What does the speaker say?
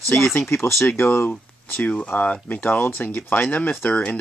So you think people should go to McDonald's and find them if they're in